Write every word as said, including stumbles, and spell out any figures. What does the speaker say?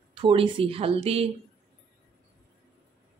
थोड़ी सी हल्दी।